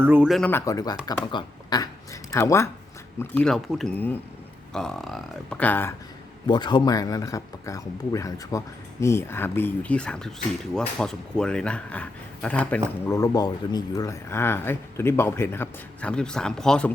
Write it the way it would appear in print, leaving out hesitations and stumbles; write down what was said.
รู้เรื่องน้ำหนักก่อนดีกว่า กลับมาก่อน อ่ะ ถามว่าเมื่อกี้เราพูดถึง ปากกา Waterman แล้วนะครับ ปากกาของผู้บริหารเฉพาะนี่ RB อยู่ที่ 34 ถือว่าพอสมควรเลยนะ อ่ะ แล้วถ้าเป็นของ Rollerball ตัวนี้อยู่เท่าไหร่ไอ้ตัวนี้ball pen นะครับ 33 พอสม